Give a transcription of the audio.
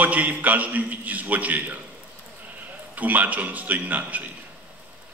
Złodziej w każdym widzi złodzieja. Tłumacząc to inaczej.